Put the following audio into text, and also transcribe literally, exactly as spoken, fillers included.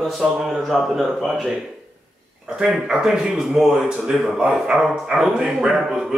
So long to drop another project. I think I think he was more into living life. I don't I don't think rap was really.